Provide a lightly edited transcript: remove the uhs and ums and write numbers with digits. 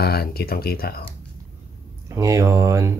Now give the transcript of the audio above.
Kitang-kita. Ngayon,